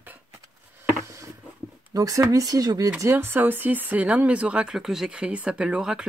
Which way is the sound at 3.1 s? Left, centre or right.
Right.